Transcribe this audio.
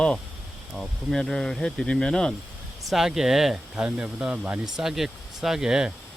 구매를 해 드리면은 싸게, 다른 데보다 많이 싸게.